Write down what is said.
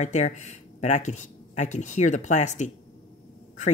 Right there, but I can hear the plastic.